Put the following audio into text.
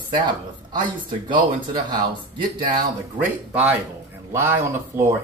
Sabbath, I used to go into the house, get down the great Bible, and lie on the floor.